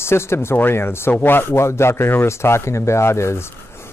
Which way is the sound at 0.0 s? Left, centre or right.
Left.